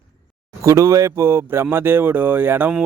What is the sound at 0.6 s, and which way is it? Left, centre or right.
A man's voice, right.